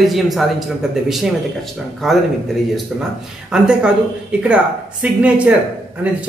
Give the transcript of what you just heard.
విజయం సాధించడం పెద్ద విషయం అయితే ఖచ్చితంగా కాదని మీకు తెలియజేస్తున్నా. అంతేకాదు ఇక్కడ సిగ్నేచర్ అనేది.